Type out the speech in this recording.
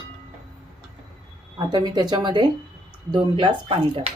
आता मी त्याच्यामध्ये 2 ग्लास पाणी टाकते.